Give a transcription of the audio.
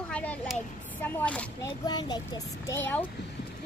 How to like somewhere on the playground, like just stay out.